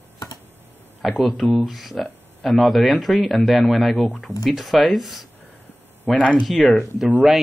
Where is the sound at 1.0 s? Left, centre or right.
Centre.